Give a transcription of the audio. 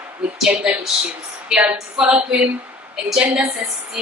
with gender issues. We are developing a gender-sensitive